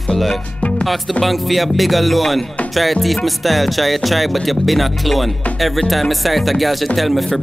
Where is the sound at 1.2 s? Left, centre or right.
Centre.